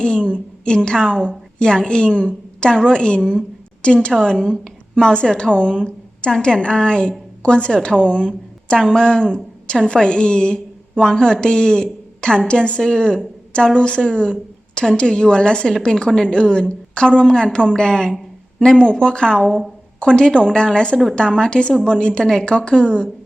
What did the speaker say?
อิง อินเทา หยางอิง จางรั่วอิน จินเฉิน เหมาเสี่ยวถง จางเจียนอาย กวนเสี่ยวถง จางเมิ่ง เฉินเฟยอี หวังเหอตี้ ฐานเจียนซื่อ เจ้าลู่ซื่อ เฉินจือหยวนและศิลปินคนอื่นๆ เข้าร่วมงานพรมแดง ในหมู่พวกเขา คนที่โด่งดังและสะดุดตามากที่สุดบนอินเทอร์เน็ตก็คือ